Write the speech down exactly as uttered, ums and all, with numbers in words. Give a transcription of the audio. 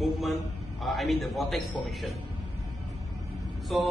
Movement, uh, I mean the vortex formation. So.